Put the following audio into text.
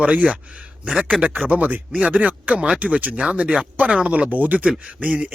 പറയുക, നിനക്കെന്റെ കൃപ മതി, നീ അതിനെയൊക്കെ മാറ്റിവെച്ച് ഞാൻ നിന്റെ അപ്പനാണെന്നുള്ള ബോധ്യത്തിൽ നീ